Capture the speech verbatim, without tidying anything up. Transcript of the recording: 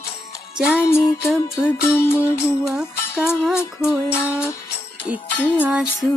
जाने कब गुम हुआ कहाँ खोया, एक आंसू।